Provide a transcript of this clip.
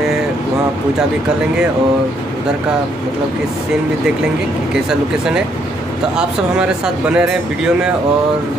वहाँ पूजा भी कर लेंगे और उधर का मतलब कि सीन भी देख लेंगे कि कैसा लोकेशन है। तो आप सब हमारे साथ बने रहें वीडियो में और।